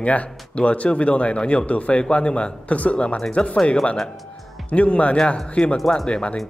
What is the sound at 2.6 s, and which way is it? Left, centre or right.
Speech, left.